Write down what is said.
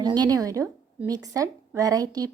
ഇങ്ങനെ ഒരു mixed variety.